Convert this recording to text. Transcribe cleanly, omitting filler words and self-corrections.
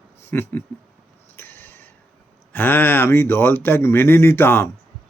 হ্যাঁ, আমি দল ত্যাগ মেনে নিতাম।